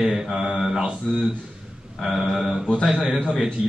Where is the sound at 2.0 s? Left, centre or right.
Centre.